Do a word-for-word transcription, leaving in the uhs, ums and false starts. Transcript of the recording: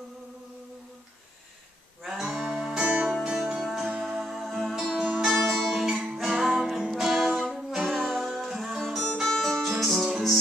Round, round and round and round, just to